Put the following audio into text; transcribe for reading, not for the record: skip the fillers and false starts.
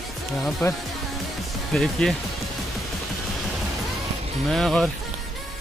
यहाँ पर देखिए मैं और।